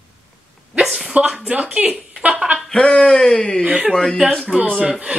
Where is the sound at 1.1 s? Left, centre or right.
Centre.